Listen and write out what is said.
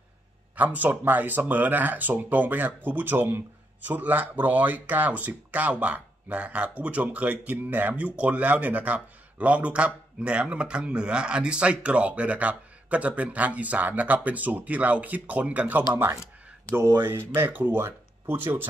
ทำสดใหม่เสมอนะฮะส่งตรงไปให้คุณผู้ชมชุดละ199 บาทนะหากคุณผู้ชมเคยกินแหนมยุคนแล้วเนี่ยนะครับลองดูครับแหนมนั้นมันทางเหนืออันนี้ไส้กรอกเลยนะครับก็จะเป็นทางอีสานนะครับเป็นสูตรที่เราคิดค้นกันเข้ามาใหม่โดยแม่ครัวผู้เชี่ยวชาญ